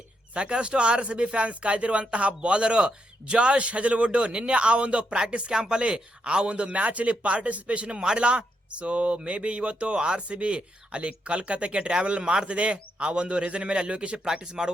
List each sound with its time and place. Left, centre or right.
0.3 s speech: right
5.5 s speech: right
7.9 s a man's voice: right
12.5 s speech: right
14.6 s a man's voice: right